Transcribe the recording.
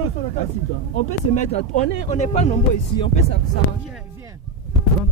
Assis-toi. On peut se mettre, on n'est pas nombreux ici, on peut s'arranger. Viens, viens.